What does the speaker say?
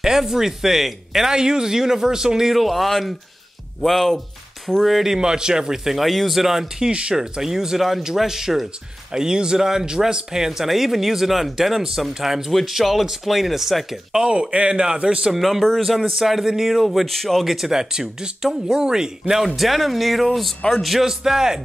Everything. And I use a universal needle on, well, pretty much everything. I use it on t-shirts, I use it on dress shirts, I use it on dress pants, and I even use it on denim sometimes, which I'll explain in a second. Oh, and there's some numbers on the side of the needle, which I'll get to that too. Just don't worry. Now, denim needles are just that,